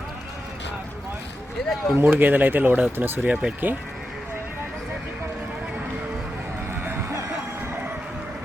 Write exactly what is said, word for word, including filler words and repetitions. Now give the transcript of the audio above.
ఈ మూడు గేదెలు అయితే లోడ్ అవుతున్నాయి సూర్యాపేటకి.